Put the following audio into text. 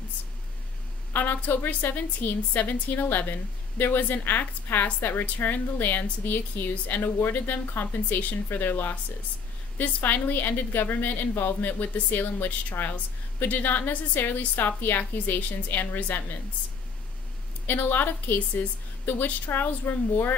On October 17, 1711, there was an act passed that returned the land to the accused and awarded them compensation for their losses. This finally ended government involvement with the Salem witch trials, but did not necessarily stop the accusations and resentments. In a lot of cases, the witch trials were more